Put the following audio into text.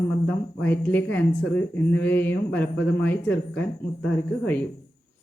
സമ്മർദ്ദം, വയറ്റിലെ ക്യാൻസർ എന്നിവയെയും ഫലപ്രദമായി ചെറുക്കാൻ മുത്താറിക്ക് കഴിയും.